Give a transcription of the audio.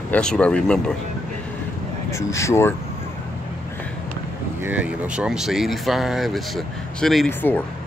That's what I remember. Too Short. Yeah, you know, so I'm gonna say 85. It's an 84.